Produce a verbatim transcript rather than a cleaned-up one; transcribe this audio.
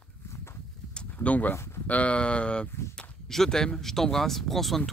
Donc voilà. Euh, je t'aime, je t'embrasse, prends soin de toi.